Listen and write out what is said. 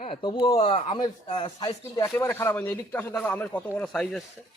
হ্যাঁ, তবুও আমের সাইজ কিন্তু একেবারে খারাপ হয়নি। এদিকটা আসে দেখো আমের কত বড় সাইজ এসছে।